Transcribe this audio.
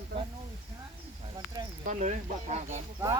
ก่อนเลย บอกทางก่อน